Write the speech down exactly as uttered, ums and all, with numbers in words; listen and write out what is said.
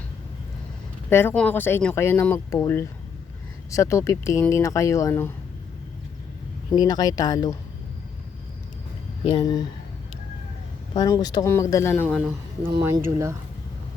Pero kung ako sa inyo, kayo na mag-pull sa two fifty, hindi na kayo ano, hindi na kayo talo. Yan. Parang gusto kong magdala ng ano, ng manjula.